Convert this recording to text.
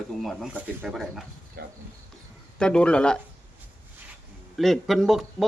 ทุกงวดมันก็เป็นไปบ่ได้เนาะ ครับผม แต่โดนแล้วล่ะ เลขเพิ่นบ่